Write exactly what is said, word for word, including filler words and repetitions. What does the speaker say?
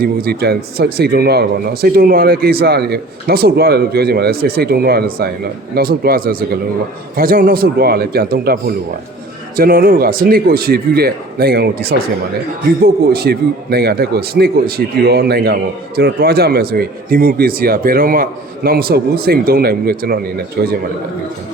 ဒီမိုကရေစီပြန်ဆိတ်သုဉ်းသွားတယ်ပေါ့နော်ဆိတ်သုဉ်းသွားတဲ့ကိစ္စတွေနောက်ဆုတ်သွားတယ်လို့ပြောချင်ပါတယ်စိတ်ဆိတ်သုဉ်းသွားတဲ့ဆိုင်တော့နောက်ဆုတ်သွားဆိုစကားလုံးပေါ့။ဘာကြောင့်နောက်ဆုတ်သွားရလဲပြန်သုံးသပ်ဖို့လိုပါတယ်ကျွန်တော်တို့ကစနစ်ကိုအခြေပြုတဲ့နိုင်ငံကိုတည်ဆောက်ချင်ပါတယ်လူပုဂ္ဂိုလ်အခြေပြုနိုင်ငံထက်ကိုစနစ်ကိုအခြေပြုသောနိုင်ငံကိုကျွန်တော်သွားကြမယ်ဆိုရင်ဒီမိုကရေစီကဘယ်တော့မှနောက်မဆုတ်ဘူး၊ဆိတ်မသုဉ်းနိုင်ဘူးလို့ကျွန်တော်အနေနဲ့ပြောချင်ပါတယ်ဗျ။